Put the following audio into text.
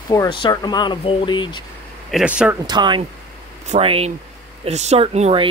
For a certain amount of voltage at a certain time frame at a certain rate.